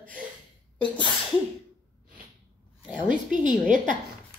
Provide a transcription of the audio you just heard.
É um espirrinho, eita!